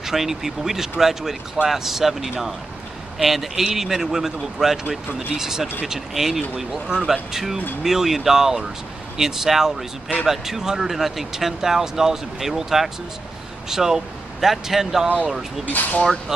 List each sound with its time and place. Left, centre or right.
0.0 s speech: centre
15.6 s speech: left